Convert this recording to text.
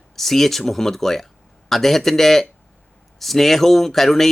CH Muhammad Koya. അദ്ദേഹത്തിന്റെ സ്നേഹവും കരുണയും.